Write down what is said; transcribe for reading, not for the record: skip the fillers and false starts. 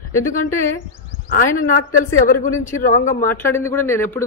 ఎందుకంటే ఆయన నాకు తెలిసి ఎవరి గురించి రాంగ్గా మాట్లాడింది కూడా నేను ఎప్పుడు.